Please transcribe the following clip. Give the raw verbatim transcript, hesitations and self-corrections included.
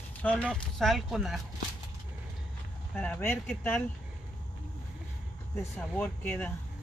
Solo sal con ajo. Para ver qué tal de sabor queda.